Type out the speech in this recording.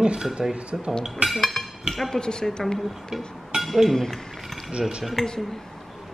Nie chcę tej, chcę tą. Aha. A po co sobie tamtą kupiłeś? Do innych rzeczy. Rozumiem.